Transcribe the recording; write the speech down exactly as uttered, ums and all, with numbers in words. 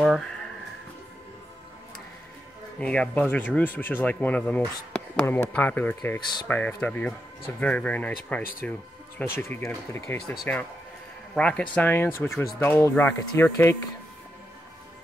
And you got Buzzard's Roost, which is like one of the most, one of the more popular cakes by A F W. It's a very, very nice price too, especially if you get it with the case discount. Rocket Science, which was the old Rocketeer cake.